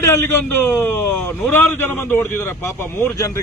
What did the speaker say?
ಅಲ್ಲಿಗೊಂದು ನೂರಾರು ಜನ ಬಂದು ಹೊಡೆದಿದ್ದಾರೆ ಪಾಪ ಮೂರು ಜನರಿಗೆ.